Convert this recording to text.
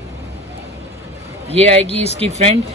ये आएगी इसकी फ्रंट।